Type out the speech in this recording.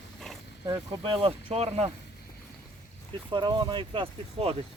Кобила чорна, під фараона якраз підходить.